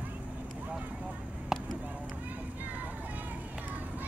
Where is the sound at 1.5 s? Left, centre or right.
Centre.